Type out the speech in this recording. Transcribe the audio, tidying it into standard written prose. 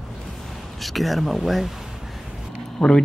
Just get out of my way. What are we